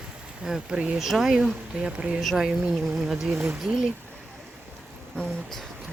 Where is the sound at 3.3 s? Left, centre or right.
Right.